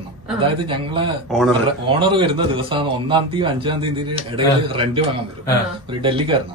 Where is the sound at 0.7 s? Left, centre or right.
Centre.